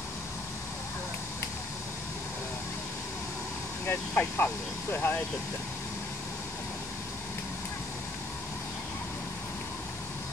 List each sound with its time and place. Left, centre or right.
3.8 s speech: left